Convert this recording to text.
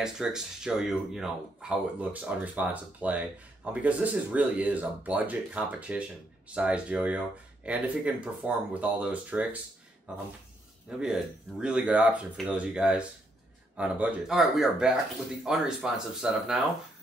Tricks to show you, you know, how it looks unresponsive play, because this is really is a budget competition size yo-yo, and if it can perform with all those tricks, it'll be a really good option for those of you guys on a budget. All right, we are back with the unresponsive setup now.